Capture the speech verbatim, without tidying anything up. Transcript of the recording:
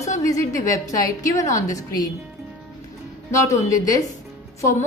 Also visit the website given on the screen. Not only this, for more